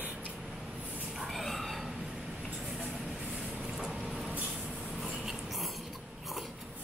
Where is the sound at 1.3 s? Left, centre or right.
Centre.